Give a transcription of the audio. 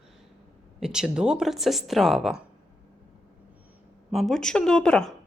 І чи добра це страва? Мабуть, що добра.